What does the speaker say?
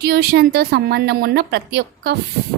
ఇన్స్టిట్యూషన్తో సంబంధం ఉన్న ప్రతి ఒక్క.